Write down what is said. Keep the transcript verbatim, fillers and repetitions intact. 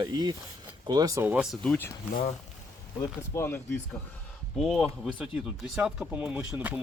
І колеса у вас ідуть на легкосплавних дисках. По висоті тут десятка, по-моєму, якщо не помиляюсь.